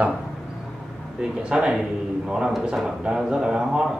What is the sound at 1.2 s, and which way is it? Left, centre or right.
A man's voice, centre.